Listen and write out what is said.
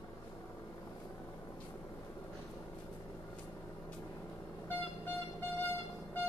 (no speech)